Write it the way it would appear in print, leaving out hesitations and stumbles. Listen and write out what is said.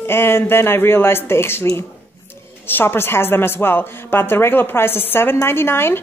And then I realized they actually, Shoppers has them as well. But the regular price is $7.99.